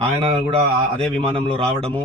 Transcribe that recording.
ఆయన కూడా అదే విమానంలో రావడము.